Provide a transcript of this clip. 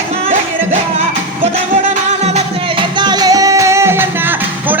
இருக்கும். கொட்ட கூட நான் எந்தாயே என்ன.